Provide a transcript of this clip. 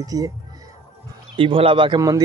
ई भोला बाबा के मंदिर।